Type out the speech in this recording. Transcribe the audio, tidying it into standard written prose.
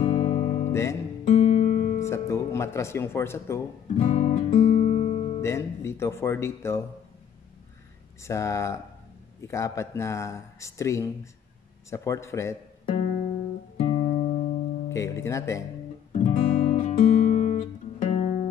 Then, sa 2, umatras yung 4 sa 2. Then, dito, 4 dito, sa ikaapat na string sa 4th fret. Okay, ulitin natin.